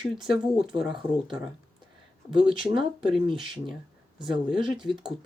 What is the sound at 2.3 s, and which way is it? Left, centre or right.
Speech, right.